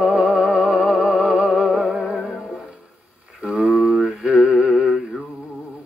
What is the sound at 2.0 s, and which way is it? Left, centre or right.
Music, centre.